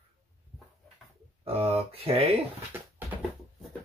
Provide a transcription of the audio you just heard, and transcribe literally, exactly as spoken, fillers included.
Okay.